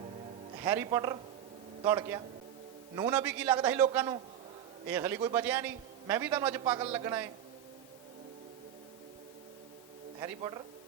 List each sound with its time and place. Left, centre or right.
0.6 s a man's voice: centre
10.2 s a man's voice: centre